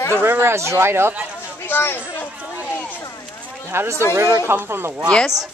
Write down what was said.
The river has dried up. How does the river come from the rock? Yes.